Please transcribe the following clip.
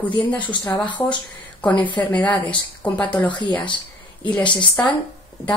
Acudiendo a sus trabajos con enfermedades, con patologías, y les están